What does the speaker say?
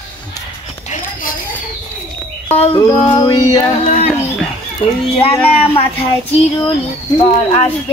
রাঙা মাথায় চিরুনি, বর আসবে।